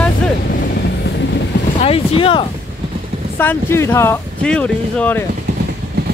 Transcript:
是 I72 三巨头750缩脸。